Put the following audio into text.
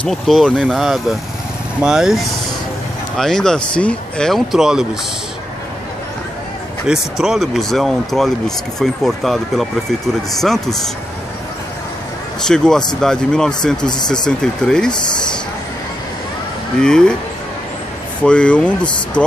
Motor nem nada, mas ainda assim é um trólebus. Esse trólebus é um trólebus que foi importado pela Prefeitura de Santos. Chegou à cidade em 1963 e foi um dos